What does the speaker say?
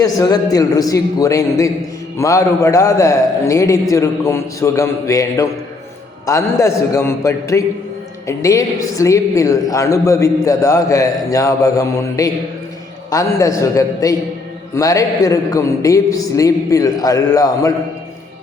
சுகத்தில் ருசி குறைந்து மாறுபடாத நீடித்திருக்கும் சுகம் வேண்டும். அந்த சுகம் பற்றி டீப் ஸ்லீப்பில் அனுபவித்ததாக ஞாபகம் உண்டே. அந்த சுகத்தை மறைப்பிருக்கும் டீப் ஸ்லீப்பில் அல்லாமல்.